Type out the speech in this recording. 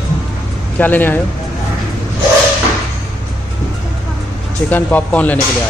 क्या लेने आए हो? चिकन पॉपकॉर्न लेने के लिए आए।